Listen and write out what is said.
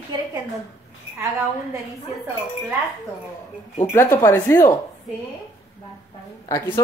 Quiere que nos haga un delicioso plato. ¿Un plato parecido? Sí, bastante. Aquí.